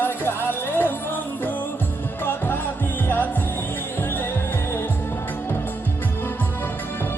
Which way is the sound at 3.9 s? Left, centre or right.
Left.